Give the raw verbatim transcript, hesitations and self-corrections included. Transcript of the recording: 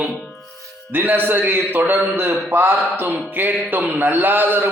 தினசரி தொடர்ந்து பார்த்தும் கேட்டும் நல்லாதரவு.